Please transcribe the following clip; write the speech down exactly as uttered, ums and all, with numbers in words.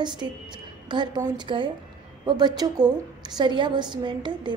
स्थित घर पहुंच गए व बच्चों को सरिया व सीमेंट दे।